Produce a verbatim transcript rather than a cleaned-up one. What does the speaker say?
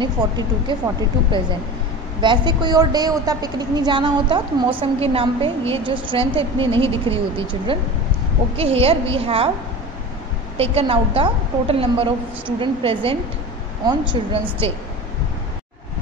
Forty two के forty two present. वैसे कोई और डे होता, पिकनिक नहीं जाना होता, तो मौसम के नाम पे ये जो स्ट्रेंथ है इतनी नहीं दिख रही होती children. Okay, here we have taken out the total number of student present on Children's Day.